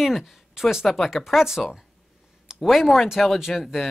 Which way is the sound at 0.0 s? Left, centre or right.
Centre.